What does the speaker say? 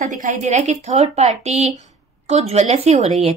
दिखाई दे रहा है कि थर्ड पार्टी को ज्वेलसी हो रही है।